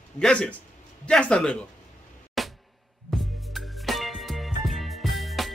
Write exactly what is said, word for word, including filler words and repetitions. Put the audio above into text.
Gracias. Ya hasta luego.